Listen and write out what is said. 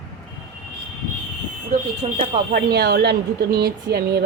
পুরো পেছনটা কভার নেওয়া হলো, জুতো নিয়েছি আমি। এবার।